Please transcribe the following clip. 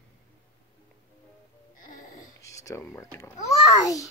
She's still working on it. Why?